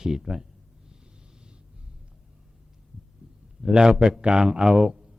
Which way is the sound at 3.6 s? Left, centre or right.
Centre.